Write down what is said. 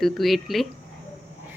હતું એટલે.